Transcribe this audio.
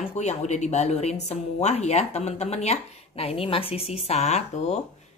Yang udah dibalurin semua ya teman-teman ya. Nah, ini masih sisa tuh.